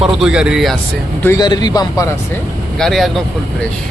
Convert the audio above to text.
দুই গাড়িরই আছে, দুই গাড়িরই বাম্পার আছে, গাড়ি একদম ফুল ফ্রেশ।